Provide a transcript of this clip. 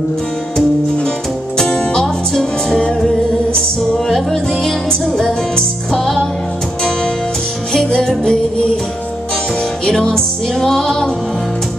Off to Paris, or wherever the intellects call. Hey there, baby, you know I've seen 'em all.